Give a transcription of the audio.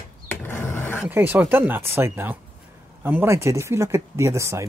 Okay, so I've done that side now. And what I did, if you look at the other side,